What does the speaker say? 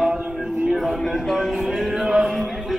Μοίρα μετανοίας.